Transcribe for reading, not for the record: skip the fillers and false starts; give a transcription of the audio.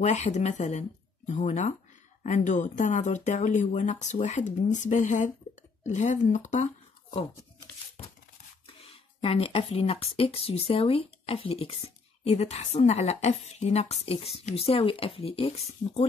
واحد مثلا هنا عنده التناظر تاعو اللي هو ناقص واحد بالنسبة لهذه النقطة O، يعني f لناقص x يساوي f ل x. إذا تحصلنا على f لناقص x يساوي f ل x نقول.